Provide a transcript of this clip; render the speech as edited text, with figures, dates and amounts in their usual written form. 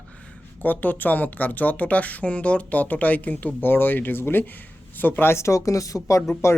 কত চমৎকার, যতটা সুন্দর ততটাই কিন্তু বড় এই ড্রেসগুলি। সো প্রাইসটাও কিন্তু সুপার ডুপার।